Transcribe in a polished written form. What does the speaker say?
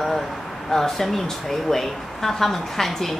生命垂危，那他们看见。